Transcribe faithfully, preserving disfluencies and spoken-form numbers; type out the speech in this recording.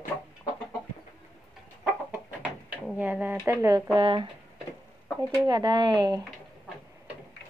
Giờ là tới lượt mấy chú gà đây.